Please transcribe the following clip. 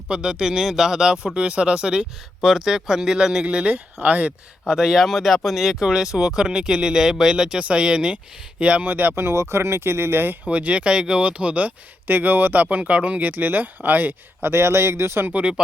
पद्धतीने 10-10 फुटवे सरासरी प्रत्येक फांदीला निघलेले आहेत. आता यामध्ये आपण एक वेळेस वखरणी केलेली आहे बैलाच्या साहाय्याने. यामध्ये आपण वखरणी केलेली आहे व जे काही गवत होतं ते गवत आपण काढून घेतलेलं आहे. आता याला एक दिवसांपूर्वी.